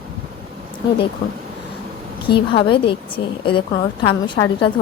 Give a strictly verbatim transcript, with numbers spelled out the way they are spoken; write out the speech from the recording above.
এই দেখুন কীভাবে দেখছে। এ দেখুন, ওর ঠাম্মি শাড়িটা।